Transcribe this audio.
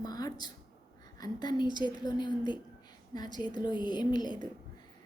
మార్చు. అంతా నీ చేతిలోనే ఉంది, నా చేతిలో ఏమీ లేదు.